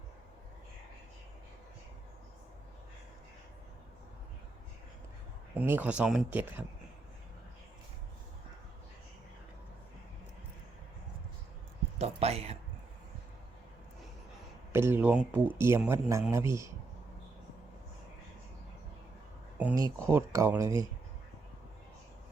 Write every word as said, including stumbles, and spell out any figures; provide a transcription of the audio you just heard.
องค์นี้ขอสองพันเจ็ดครับ ต่อไปครับ เป็นหลวงปู่เอี่ยมวัดหนังนะพี่ องค์นี้โคตรเก่าเลยพี่